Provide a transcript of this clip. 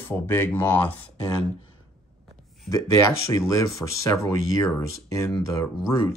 Big moth, and they actually live for several years in the roots.